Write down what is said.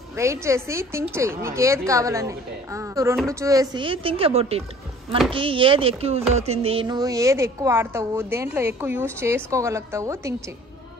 Wait చేసి think చెయ్యి నీకు ఏది కావాలని. రెండు చూసి think about it. మనకి ఏది ఎక్కువ యూజ్ అవుతుంది, నువ్వు ఏది ఎక్కువ వాడతావు, దేంట్లో ఎక్కువ యూజ్ చేసుకోగలుగుతావు, థింక్ చెయ్యి.